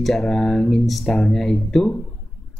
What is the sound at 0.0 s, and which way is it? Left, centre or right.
A man's voice, centre.